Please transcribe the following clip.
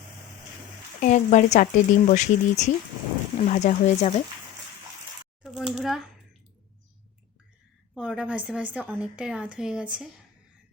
একবারে 4টে ডিম বসিয়ে দিয়েছি, ভাজা হয়ে যাবে। তো বন্ধুরা, পরোটা ভাজতে ভাজতে অনেকটাই রাত হয়ে গেছে।